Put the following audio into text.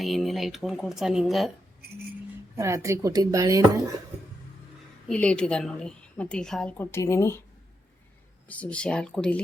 ಏನಿಲ್ಲ, ಇಟ್ಕೊಂಡು ಕೊಡ್ತಾನೆ ಹಿಂಗೆ. ರಾತ್ರಿ ಕೊಟ್ಟಿದ್ದ ಬಾಳೆಹಣ್ಣು ಇಲ್ಲೇ ಇಟ್ಟಿದ್ದಾನೆ ನೋಡಿ. ಮತ್ತು ಈಗ ಹಾಲು ಕೊಟ್ಟಿದ್ದೀನಿ, ಬಿಸಿ ಬಿಸಿ ಹಾಲು ಕುಡೀಲಿ.